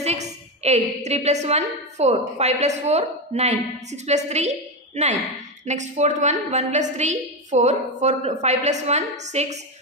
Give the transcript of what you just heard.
6 8, 3 plus 1 4, 5 plus 4 9, 6 plus 3 9. Next fourth one, 1 plus 3 4, 4 5 plus 1 6.